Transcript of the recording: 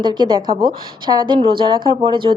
আপনাদেরকে দেখাবো সারাদিন রোজা রাখার পরে যদি।